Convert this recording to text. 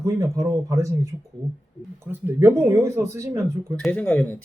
보이면 바로 바르시는 게 좋고 그렇습니다. 면봉 이용해서 쓰시면 좋고요. 제 생각에는.